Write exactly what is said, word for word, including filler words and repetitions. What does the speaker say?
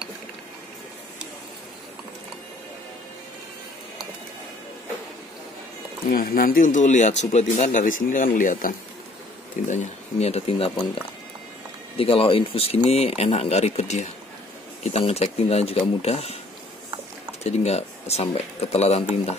Nah, nanti untuk lihat suplai tinta dari sini kan kelihatan tintanya. Ini ada tinta apa enggak. Jadi kalau infus gini enak, nggak ribet dia. Kita ngecek tintanya juga mudah. Jadi nggak sampai ketelatan tinta.